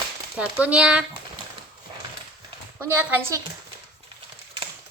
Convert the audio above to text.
자, 꾸니야. 꾸니야 간식.